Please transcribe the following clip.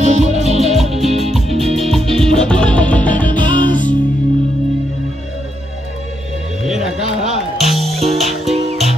Yo puedo coger, yo puedo cogerme más. Viene acá.